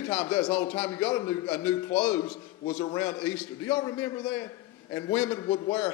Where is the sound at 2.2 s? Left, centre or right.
Left.